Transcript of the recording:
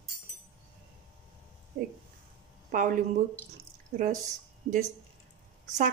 एक पाव लिंबू रस, जे साखर.